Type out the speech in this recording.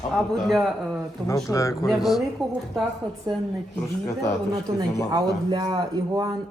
Або для тому що Ну, для для великого птаха це не підійде, вона тоненька. А от для ігуан.